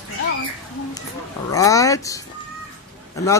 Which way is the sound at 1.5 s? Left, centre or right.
Centre.